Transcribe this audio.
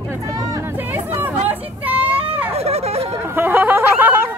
재수 멋있다.